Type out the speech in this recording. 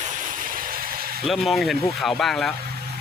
เริ่มมองเห็นภูเขาบ้างแล้ว